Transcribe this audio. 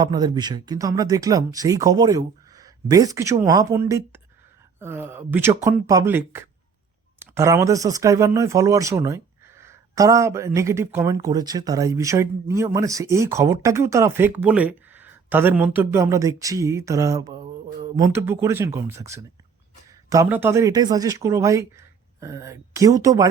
আপনাদের বিষয়। কিন্তু আমরা দেখলাম সেই খবরেও বেশ কিছু মহাপণ্ডিত বিচক্ষণ পাবলিক, তারা আমাদের সাবস্ক্রাইবার নয়, ফলোয়ার্সও নয়, তারা নেগেটিভ কমেন্ট করেছে। তারা এই বিষয় নিয়ে মানে এই খবরটাকেও তারা ফেক বলে তাদের মন্তব্য আমরা দেখছি, তারা মন্তব্য করেছেন কমেন্ট সেকশনে। তো আমরা তাদের এটাই সাজেস্ট করবো ভাই, কেউ তো বাড়ি।